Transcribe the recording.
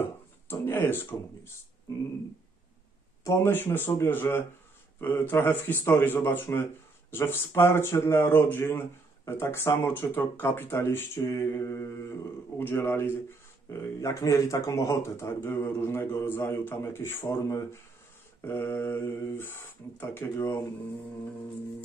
To nie jest komunizm. Pomyślmy sobie, że trochę w historii zobaczmy, że wsparcie dla rodzin, tak samo czy to kapitaliści udzielali, jak mieli taką ochotę, tak? Były różnego rodzaju tam jakieś formy takiego.